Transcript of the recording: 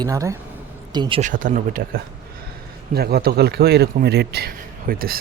দিনারে 397 টাকা, যা গতকালকেও এরকমই রেট হইতেছে।